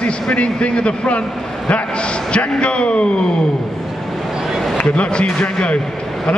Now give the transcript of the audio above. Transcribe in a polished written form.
Spinning thing at the front, that's Django. Good luck to you, Django. And